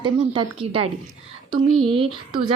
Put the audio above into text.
ते म्हणतात की डॅडी, तुम्ही तुझा.